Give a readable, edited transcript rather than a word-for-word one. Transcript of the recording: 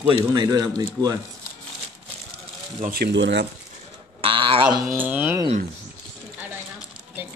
กล้วยอยู่ข้างในด้วยนะครับมีกล้วย ลองชิมดูนะครับ อร่อยนะ